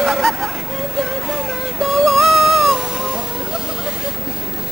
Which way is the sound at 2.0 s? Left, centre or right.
Centre.